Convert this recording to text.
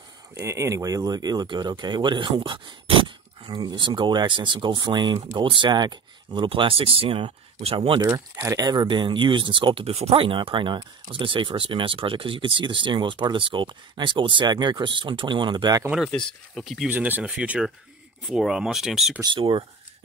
Anyway, it looked good, okay. What some gold accents, some gold flame, gold sack, a little plastic Santa, which I wonder had ever been used and sculpted before. Probably not, probably not. I was going to say for a Spin Master project, because you could see the steering wheel is part of the sculpt. Nice gold sack, Merry Christmas 2021 on the back. I wonder if they'll keep using this in the future for Monster Jam Superstore.